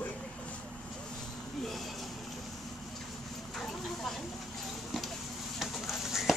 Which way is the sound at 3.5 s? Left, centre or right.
Centre.